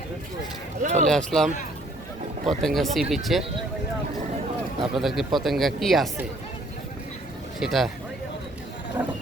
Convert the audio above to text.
চলে আসলাম পতেঙ্গা সি বিচে। আপনাদেরকে পতেঙ্গা কি আছে সেটা।